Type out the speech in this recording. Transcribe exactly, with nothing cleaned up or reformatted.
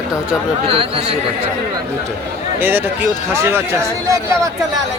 একটা হচ্ছে আপনার বিটল খাসির বাচ্চা দুটো। এই যে একটা কিউট খাসির বাচ্চা আছে।